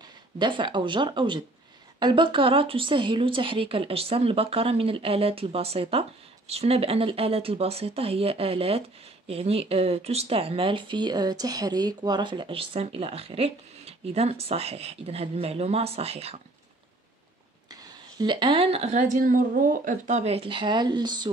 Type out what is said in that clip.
دفع أو جر أو جذب. البكرة تسهل تحريك الأجسام. البكرة من الآلات البسيطة. شفنا بأن الآلات البسيطة هي آلات يعني تستعمل في تحريك ورفع الأجسام إلى آخره. إذا صحيح، إذا هذه المعلومة صحيحة. الآن غادي نمروا بطبيعة الحال.